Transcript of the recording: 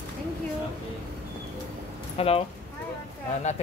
Thank you. Hello. Nak.